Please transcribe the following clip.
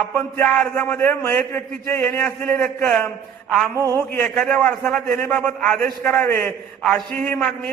आपण त्या अर्जामध्ये मयत व्यक्तीचे येणे असलेली रक्कम अमुक एखाद्या वारसाला देण्याबाबत आदेश करावे, अशी ही मागणी.